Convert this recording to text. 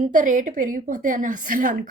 ఇంత రేటు పెరిగిపోతాయని అస్సలు.